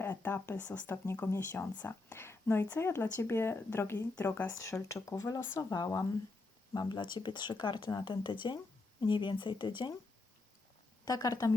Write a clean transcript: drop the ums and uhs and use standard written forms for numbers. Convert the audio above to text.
Etapy z ostatniego miesiąca. No i co ja dla Ciebie, droga Strzelczyku, wylosowałam? Mam dla Ciebie trzy karty na ten tydzień, mniej więcej tydzień. Ta karta mi